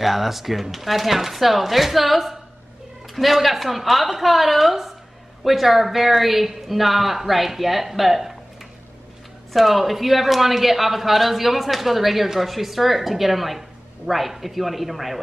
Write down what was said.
Yeah, that's good. 5 pounds. So there's those. And then we got some avocados, which are very not ripe yet, but so if you ever want to get avocados, you almost have to go to the regular grocery store to get them like ripe if you want to eat them right away.